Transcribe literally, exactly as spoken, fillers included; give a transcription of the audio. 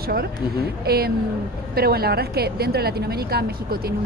Mayor. Ujú. Eh, pero bueno, la verdad es que dentro de Latinoamérica México tiene un